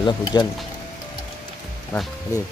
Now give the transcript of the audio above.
Alhamdulillah hujan. Nah, ini.